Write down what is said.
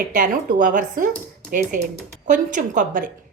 పెట్టాను 2 అవర్స్. వేసేయండి. కొంచెం కొబ్బరి.